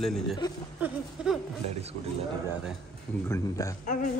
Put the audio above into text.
ले लीजिए, daddy scooty लेने जा रहे हैं। गुंडा।